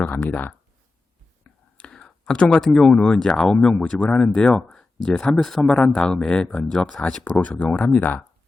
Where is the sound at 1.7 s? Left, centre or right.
Centre.